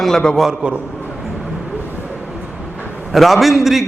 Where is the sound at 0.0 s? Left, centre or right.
Centre.